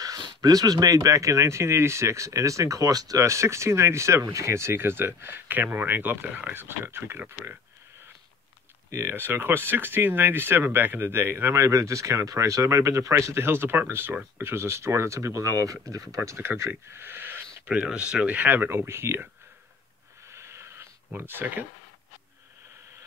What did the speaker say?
But this was made back in 1986, and this thing cost $16.97, which you can't see because the camera won't angle up that high, so I'm just going to tweak it up for you. Yeah, so it cost $16.97 back in the day, and that might have been a discounted price. So that might have been the price at the Hills Department Store, which was a store that some people know of in different parts of the country. But they don't necessarily have it over here. One second.